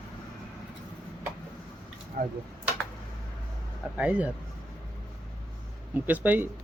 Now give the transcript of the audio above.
આ જો, આ કાંઈ જ મુકેશભાઈ.